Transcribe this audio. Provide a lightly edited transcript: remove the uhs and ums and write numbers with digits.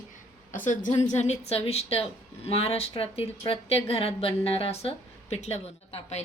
असं झणझणीत चविष्ट महाराष्ट्रातील प्रत्येक घरात बनणारं असं पिठलं बनवत तापायला.